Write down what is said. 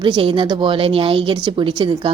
ചെയ്യുന്നത് പോലെ ന്യായീകരിച്ച് പിടിച്ചു നിൽക്കുക.